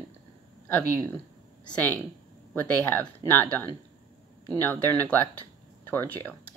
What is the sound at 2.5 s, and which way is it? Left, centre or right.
Speech, centre.